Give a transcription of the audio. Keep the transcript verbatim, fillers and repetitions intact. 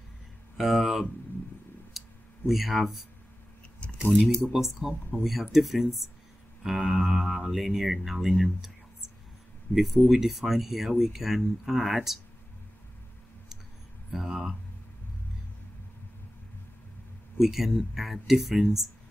Uh, we have twenty megapascal, and we have different uh, linear and nonlinear materials. Before we define here, we can add uh, we can add different.